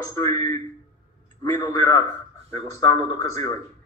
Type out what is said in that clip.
Što i minuli rad, nego stalno dokazivanje.